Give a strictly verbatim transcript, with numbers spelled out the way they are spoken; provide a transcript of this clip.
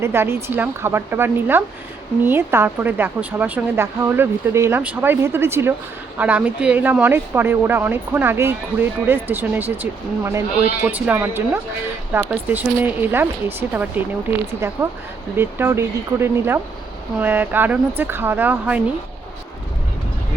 দাঁড়িয়েছিলাম, খাবার টাবার নিলাম, নিয়ে তারপরে দেখো সবার সঙ্গে দেখা হলো, ভেতরে এলাম, সবাই ভেতরে ছিল আর আমি তো এলাম অনেক পরে, ওরা অনেকক্ষণ আগেই ঘুরে টুরে স্টেশনে এসেছি, মানে ওয়েট করছিল আমার জন্য। তারপর স্টেশনে এলাম, এসে তারপর ট্রেনে উঠে গেছি। দেখো বেডটাও রেডি করে নিলাম, কারণ হচ্ছে খাওয়া দাওয়া হয়নি।